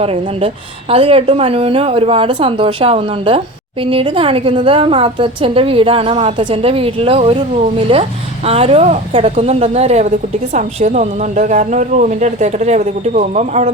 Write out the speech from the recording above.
പറയുന്നുണ്ട്. അത് കേട്ട് മനുവിന് ഒരുപാട് സന്തോഷമാവുന്നുണ്ട്. പിന്നീട് കാണിക്കുന്നത് മാത്തച്ഛന്റെ വീടാണ്. മാത്തച്ഛന്റെ വീട്ടിൽ ഒരു റൂമിൽ ആരോ കിടക്കുന്നുണ്ടെന്ന് രേവതിക്കുട്ടിക്ക് സംശയം തോന്നുന്നുണ്ട്. കാരണം ഒരു റൂമിന്റെ അടുത്തേക്കിട്ട് രേവതിക്കുട്ടി പോകുമ്പം അവിടെ